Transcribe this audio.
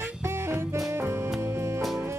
(no speech)